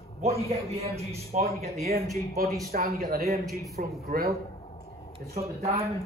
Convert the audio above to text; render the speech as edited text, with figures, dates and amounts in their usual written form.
What you get with the AMG Sport, you get the AMG body style, you get that AMG front grille. It's got the diamond